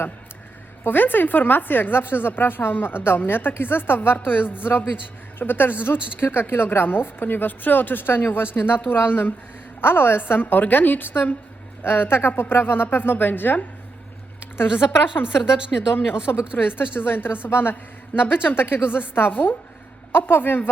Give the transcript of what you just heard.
Po więcej informacji, jak zawsze, zapraszam do mnie. Taki zestaw warto jest zrobić, żeby też zrzucić kilka kilogramów, ponieważ przy oczyszczeniu właśnie naturalnym aloesem, organicznym, taka poprawa na pewno będzie. Także zapraszam serdecznie do mnie osoby, które jesteście zainteresowane nabyciem takiego zestawu. Opowiem